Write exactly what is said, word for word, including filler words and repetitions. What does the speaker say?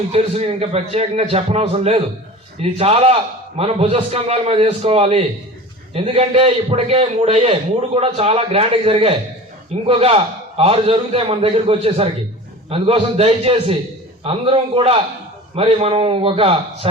మీకు తెలుసు, నేను ఇంకా ప్రత్యేకంగా చెప్పనవసరం లేదు. ఇది చాలా మన భుజస్కంధాల మీద వేసుకోవాలి. ఎందుకంటే ఇప్పటికే మూడు అయ్యాయి, మూడు కూడా చాలా గ్రాండ్గా జరిగాయి. ఇంకొక ఆరు జరుగుతాయి మన దగ్గరికి వచ్చేసరికి. అందుకోసం దయచేసి అందరం కూడా మరి మనం ఒక.